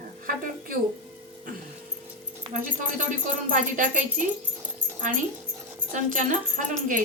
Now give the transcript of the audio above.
हटून cube अशी थोडी थोडी करून भाजी टाकायची आणि चमच्यानं हलवून घ्यायची.